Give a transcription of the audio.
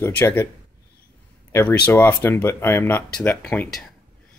Go check it every so often, but I am not to that point.